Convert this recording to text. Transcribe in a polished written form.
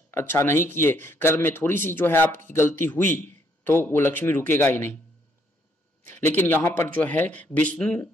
अच्छा नहीं किए, कर्म में थोड़ी सी जो है आपकी गलती हुई, तो वो लक्ष्मी रुकेगा ही नहीं। लेकिन यहाँ पर जो है विष्णु।